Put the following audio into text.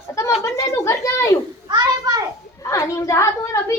તમારા બંનેનું ઘર ક્યાં આવ્યું? આહે પાહે. હા, ની આ તો એનો.